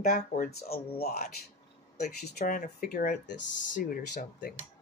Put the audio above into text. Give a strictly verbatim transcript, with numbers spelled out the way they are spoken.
Backwards a lot. Like she's trying to figure out this suit or something.